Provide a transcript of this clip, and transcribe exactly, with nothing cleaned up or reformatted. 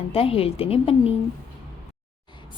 ಅಂತ ಹೇಳ್ತೀನಿ, ಬನ್ನಿ.